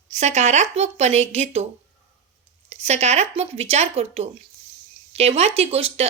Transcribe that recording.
सकारात्मकपणे घेतो, सकारात्मक विचार करतो, तेव्हा ती गोष्ट.